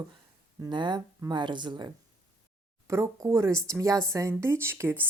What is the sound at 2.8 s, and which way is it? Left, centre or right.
A woman's voice, right.